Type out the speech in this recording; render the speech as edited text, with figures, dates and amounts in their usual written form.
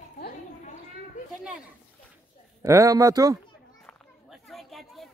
E, ama to?